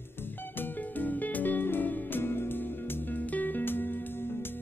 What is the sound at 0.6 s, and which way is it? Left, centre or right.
Music, left.